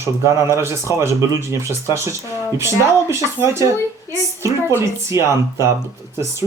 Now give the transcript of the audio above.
Shotguna na razie schowaj, żeby ludzi nie przestraszyć. I przydałoby się, słuchajcie, strój policjanta. Bo to jest strój.